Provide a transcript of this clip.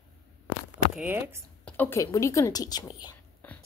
Okay, X. Okay, what are you gonna teach me?